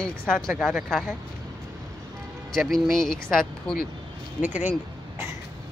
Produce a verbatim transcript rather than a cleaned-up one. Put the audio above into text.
एक साथ लगा रखा है, जब इनमें एक साथ फूल निकलेंगे।